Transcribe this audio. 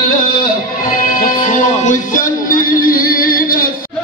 الله وسن لينا.